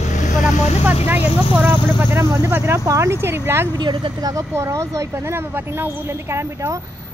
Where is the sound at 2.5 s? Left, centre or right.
Right.